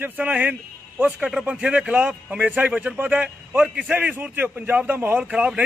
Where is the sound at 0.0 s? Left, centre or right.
Right.